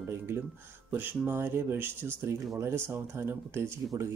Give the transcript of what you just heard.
എങ്കിലും പുരുഷന്മാരെ അപേക്ഷിച്ച് സ്ത്രീകൾ വളരെ സാവധാനം ഉത്തേജിക്കപ്പെടുകയും.